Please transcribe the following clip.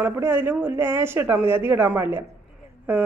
ചാണകപ്പൊടി അതിലും ലേശം ഇട്ടാൽ മതി, അധികം ഇടാൻ പാടില്ല.